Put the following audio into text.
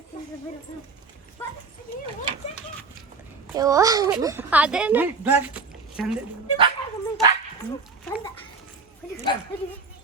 ಯವ್ವ, ಅದೇನ? ಚಂದ.